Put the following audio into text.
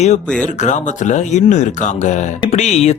பேர் கிராமத்துல இன்னும் இருக்காங்க. இப்படி.